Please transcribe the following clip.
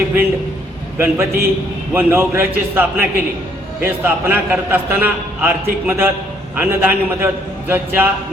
पिंड, गणपती व नवग्रहाची स्थापना केली. हे स्थापना करत असताना आर्थिक मदत, अन्नधान्य मदत जतच्या.